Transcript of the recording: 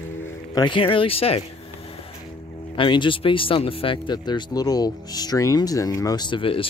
But I can't really say. I mean, just based on the fact that there's little streams and most of it is